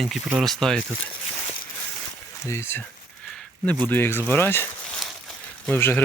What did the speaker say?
Проростає тут. Дивіться. Не буду я їх забирати. Ми вже